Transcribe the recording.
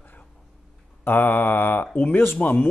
O mesmo amor.